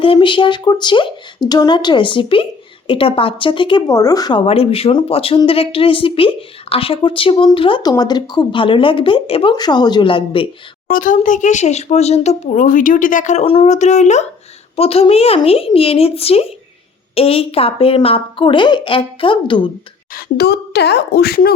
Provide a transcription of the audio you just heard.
আমি শেয়ার করছি donut recipe. এটা বাচ্চা থেকে বড় সবারই ভীষণ পছন্দের একটা রেসিপি। আশা করছি বন্ধুরা তোমাদের খুব ভালো লাগবে এবং সহজও লাগবে। প্রথম থেকে শেষ পর্যন্ত পুরো ভিডিওটি দেখার অনুরোধ রইল। প্রথমেই আমি নিয়ে নিচ্ছি এই কাপের মাপ করে 1 কাপ দুধ। দুধটা উষ্ণ।